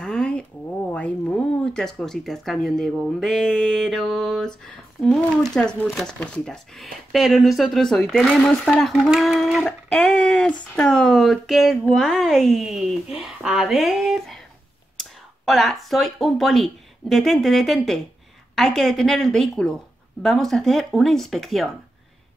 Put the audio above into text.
Ay, oh, hay muchas cositas, camión de bomberos, muchas, muchas cositas. Pero nosotros hoy tenemos para jugar esto. ¡Qué guay! A ver. Hola, soy un poli. Detente, detente. Hay que detener el vehículo. Vamos a hacer una inspección.